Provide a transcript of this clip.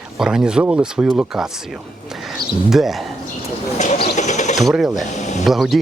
Організовували свою локацію, де творили благодійні.